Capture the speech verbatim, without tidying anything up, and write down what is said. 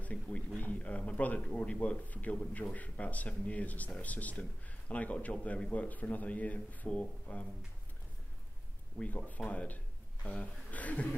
I think we, we uh, my brother had already worked for Gilbert and George for about seven years as their assistant, and I got a job there. We worked for another year before um, we got fired. Uh,